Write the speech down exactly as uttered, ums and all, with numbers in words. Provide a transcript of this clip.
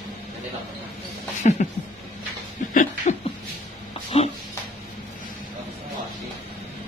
Hindi lang. Tapos ng washing.